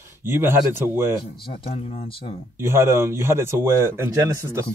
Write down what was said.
You even had it to where Is that Daniel 9:7? You had it to where in Genesis the